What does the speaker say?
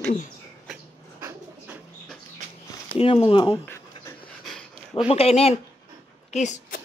Tingnan mo nga, oh. Huwag mo kainin. Kiss.